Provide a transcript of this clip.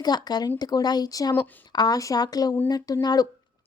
Current కూడా ఇచ్చాము. ఆ షాక్లో ఉన్నట్టున్నాడు.